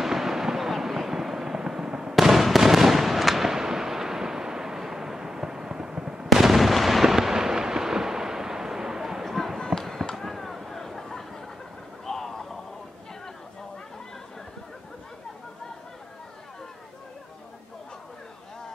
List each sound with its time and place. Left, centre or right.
0.0 s fireworks: centre
2.1 s fireworks: centre
3.5 s artillery fire: centre
6.2 s artillery fire: centre
9.2 s basketball bounce: centre
10.1 s a sound: centre